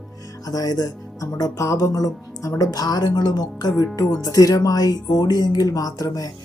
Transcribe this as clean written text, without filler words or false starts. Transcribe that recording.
അതായത് നമ്മുടെ പാപങ്ങളും നമ്മുടെ ഭാരങ്ങളും ഒക്കെ വിട്ടുകൊണ്ട് സ്ഥിരമായി ഓടിയെങ്കിൽ മാത്രമേ.